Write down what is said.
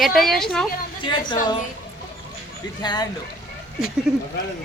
ఎట్ట చేసినావు? With hand.